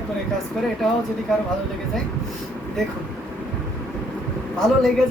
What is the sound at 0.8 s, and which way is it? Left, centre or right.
Speech, centre.